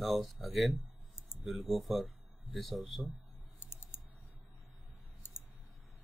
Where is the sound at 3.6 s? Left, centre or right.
Left.